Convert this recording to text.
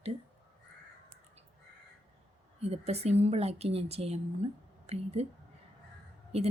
ഇതിപ്പോൾ സിമ്പിളാക്കി ഞാൻ ചെയ്യാൻ പോണ്. അപ്പോൾ ഇത്.